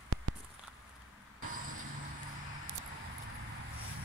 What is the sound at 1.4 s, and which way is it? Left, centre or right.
Vehicle, right.